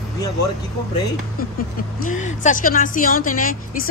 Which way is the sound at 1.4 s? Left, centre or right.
Left.